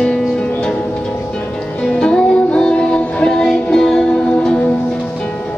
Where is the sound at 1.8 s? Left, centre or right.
Centre.